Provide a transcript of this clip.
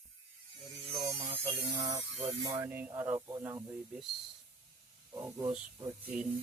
Hello mga kalingap, good morning. Araw po ng Huwebes, August 14.